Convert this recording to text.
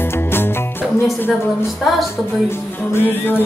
У меня всегда была мечта, чтобы мне сделали.